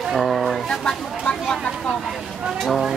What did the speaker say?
អូ តែបាត់មុខបាត់មាត់បាត់កបាត់។ អូ។